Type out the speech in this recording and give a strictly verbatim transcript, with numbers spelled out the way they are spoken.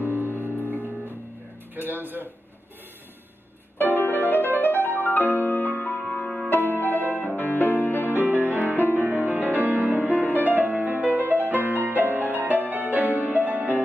Cadenza.